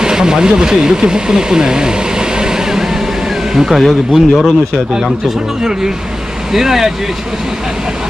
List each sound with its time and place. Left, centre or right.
0.0 s speech: right
3.5 s speech: centre
6.5 s speech: centre